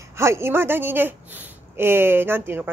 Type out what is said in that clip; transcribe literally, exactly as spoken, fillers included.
はい、未だにね、えー、なんていうのか。